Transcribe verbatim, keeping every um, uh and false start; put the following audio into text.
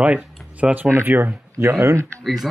Right, so that's one of your, your own? Exactly.